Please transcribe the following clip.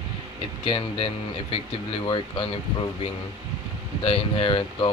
It can then effectively work on improving the inherent.